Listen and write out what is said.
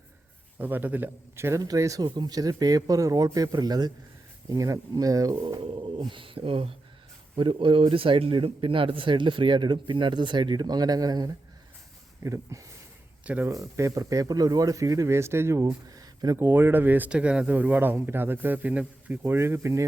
അത് പറ്റത്തില്ല. ചിലർ ട്രേസ് വെക്കും, ചിലർ paper, role paper ഇല്ല, അത് ഇങ്ങനെ ഒരു സൈഡിലിടും, പിന്നെ അടുത്ത സൈഡിൽ ഫ്രീ ആയിട്ടിടും, പിന്നെ അടുത്ത സൈഡിലിടും, അങ്ങനെ അങ്ങനെ അങ്ങനെ ഇടും. ചില പേപ്പറിൽ ഒരുപാട് ഫീഡ് വേസ്റ്റേജ് പോവും. പിന്നെ കോഴിയുടെ വേസ്റ്റൊക്കെ അതിനകത്ത് ഒരുപാടാവും. പിന്നെ അതൊക്കെ പിന്നെ ഈ കോഴിക്ക് പിന്നെ.